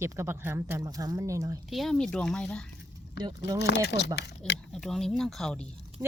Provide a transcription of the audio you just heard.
จ็บกับบักหำตอนบักหำมันน้อย ที่มีดวงไหมปะ ๆดวงนี้ใหญ่โพดบ่ เออเอาดวงนี้มันนั่งเข่าดี